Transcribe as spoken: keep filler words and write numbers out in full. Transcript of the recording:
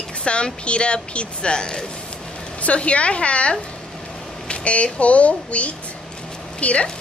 Some pita pizzas. So here I have a whole wheat pita.